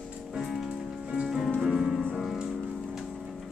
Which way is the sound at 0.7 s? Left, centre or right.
Centre.